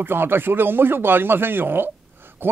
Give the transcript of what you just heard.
私それ面白くありませんよ。